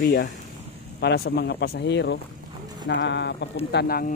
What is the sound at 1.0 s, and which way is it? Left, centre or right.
Speech, left.